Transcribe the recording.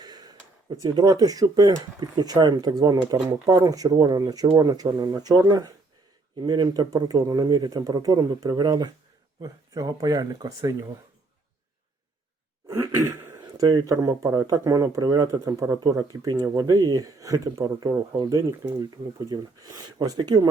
Оці дроти, щупи, підключаємо так звану термопару, червоне на червоне, чорне на чорне. І міряємо температуру. На мірі температуру ми перевіряли цього паяльника синього. Цією термопарою. Так можна перевіряти температуру кипіння води і температуру в холодильнику, ну і тому подібне. Ось такі в